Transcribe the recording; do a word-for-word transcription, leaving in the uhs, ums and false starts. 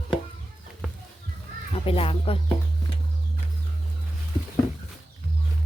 เอาไปล้างก่อน.